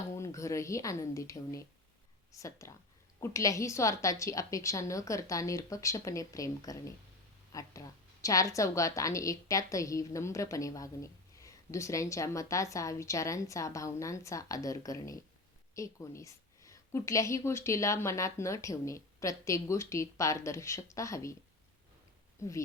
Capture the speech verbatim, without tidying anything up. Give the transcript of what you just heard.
राहून घरही आनंदी ठेवणे. सतरा. कुठल्याही स्वार्थाची अपेक्षा न करता निरपेक्षपणे प्रेम करणे. अठरा. चार चौघात आणि एकट्यातही नम्रपणे वागणे. दुसऱ्यांच्या मताचा, विचारांचा, भावनांचा आदर करणे. एकोणीस. कुठल्याही गोष्टीला मनात न ठेवणे. प्रत्येक गोष्टीत पारदर्शकता हवी. वीस.